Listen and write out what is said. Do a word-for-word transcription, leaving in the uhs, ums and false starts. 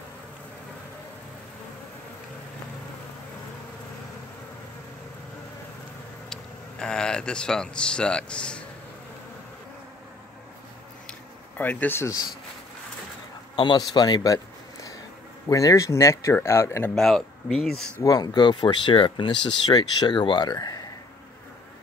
Uh, this phone sucks. All right, this is almost funny, but when there's nectar out and about, bees won't go for syrup, and this is straight sugar water.